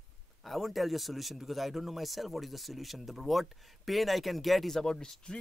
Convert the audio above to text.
I won't tell you a solution because I don't know myself what is the solution. What pain I can get is about this tree.